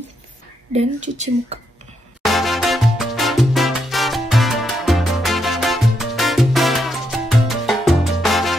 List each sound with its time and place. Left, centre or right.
0.7 s speech: centre
2.2 s salsa music: centre